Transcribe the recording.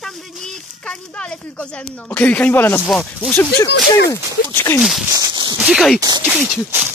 Tam byli kanibale tylko ze mną. Okej, kanibale nas wołam. Muszę, uciekajmy! Uciekajmy! Uciekaj! Uciekajcie!